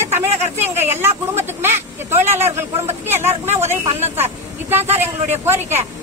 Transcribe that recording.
தமிழக அரசு எங்க எல்லா குடும்பத்துக்குமே, தொழிலாளர்கள் குடும்பத்துக்கு எல்லாருக்குமே உதவி பண்ணணும் சார். இதுதான் சார் எங்களுடைய கோரிக்கை.